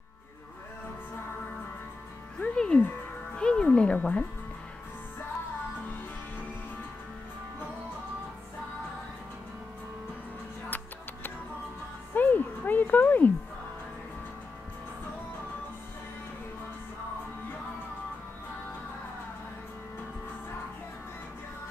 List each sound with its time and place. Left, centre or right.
2.4 s music: centre
3.3 s speech: centre
12.1 s music: left